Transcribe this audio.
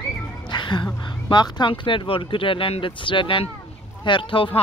Մաղթանքներ, որ գրել են, լցրել են, հերթով։